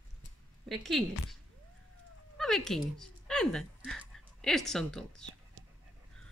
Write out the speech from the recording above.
Bequinhas. Oh, Bequinhas, anda. Estes são todos.